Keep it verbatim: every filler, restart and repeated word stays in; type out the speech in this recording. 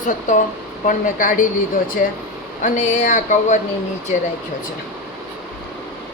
હતો, પણ મેં કાઢી લીધો છે અને એ આ કવરની નીચે રાખ્યો છે.